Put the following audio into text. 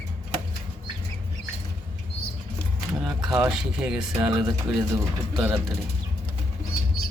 ওরা খাওয়া শিখে গেছে, আলাদা করে দেবো খুব তাড়াতাড়ি।